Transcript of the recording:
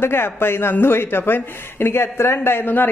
ഗ്യാപ്പായി നന്നു പോയിട്ട്. അപ്പൊ എനിക്ക് എത്ര ഉണ്ടായിരുന്നു.